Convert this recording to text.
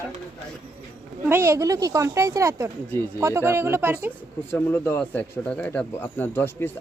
ভাই, এগুলো কি কম প্রাইসের আতর? জি জি। কত করে এগুলো পার পিস? খুচরা মূল্য দেওয়া আছে 100 টাকা। এটা আপনার 10 পিস।